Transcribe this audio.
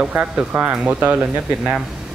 Khác từ kho hàng motor lớn nhất Việt Nam.